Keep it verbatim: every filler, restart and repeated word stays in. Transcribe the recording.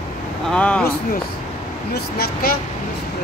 Ah. Nus nus. Nus naka, nus.